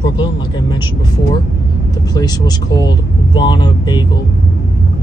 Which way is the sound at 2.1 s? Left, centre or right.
Centre.